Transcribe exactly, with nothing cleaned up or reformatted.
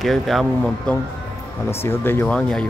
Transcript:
Quiero y te amo un montón a los hijos de Joan y a